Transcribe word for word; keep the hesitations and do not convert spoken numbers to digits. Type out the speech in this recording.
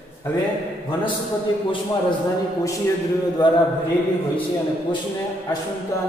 હવે વનસ્પતિ કોષમાં રસધાની કોષીય દ્રવ્ય દ્વારા ભરેલી હોય છે અને કોષને આશુનતા.